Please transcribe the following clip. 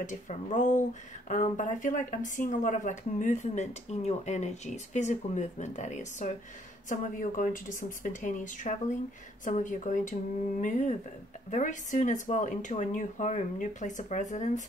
A different role, but I feel like I'm seeing a lot of like movement in your energies, physical movement, that is. So some of you are going to do some spontaneous traveling. Some of you are going to move very soon as well into a new home, new place of residence.